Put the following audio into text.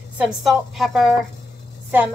Some salt, pepper, some